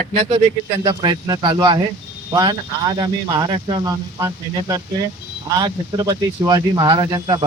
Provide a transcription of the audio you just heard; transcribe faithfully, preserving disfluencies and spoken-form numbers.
वाटण्याचा देखील त्यांचा प्रयत्न चालू आहे. पण आज आम्ही महाराष्ट्र नवनिर्माण सेनेतर्फे आज छत्रपती शिवाजी महाराजांचा.